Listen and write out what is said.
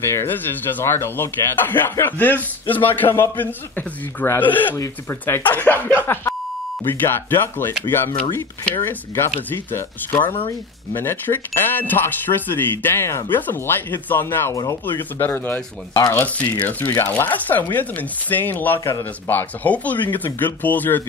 There, this is just hard to look at. This is my comeuppance. As you grab the sleeve to protect it. We got Ducklett, we got Marie Paris, Gothitelle, Skarmory, Manectric, and Toxtricity. Damn. We got some light hits on that one. Hopefully we get some better than the next ones. All right, let's see here. Let's see what we got. Last time we had some insane luck out of this box. So hopefully we can get some good pulls here at the